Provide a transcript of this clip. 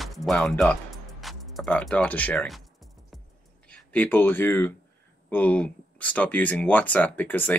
wound up about data sharing. People who will stop using WhatsApp because they